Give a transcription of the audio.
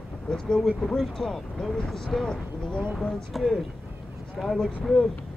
Let's go with the rooftop. Notice the stealth with a long burn skid. Sky looks good.